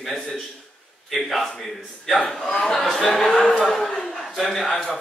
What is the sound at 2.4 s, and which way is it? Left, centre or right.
Speech, centre.